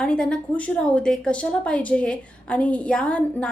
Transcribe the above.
आणि त्यांना खुश राहू दे, कशाला पाहिजे हे? आणि या.